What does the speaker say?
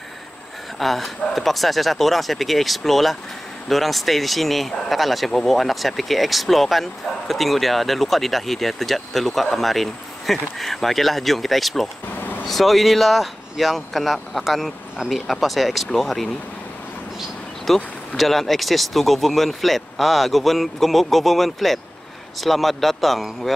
Terpaksa saya satu orang saya pergi explore lah. Dorang stay di sini. Takkanlah saya mau bawa anak saya pergi explore kan. Kau tengok dia ada luka di dahi dia, terluka kemarin. Okeylah, jom kita explore. So inilah yang kena akan kami, apa, saya explore hari ini. Tu jalan access to government flat. Government flat. Selamat datang.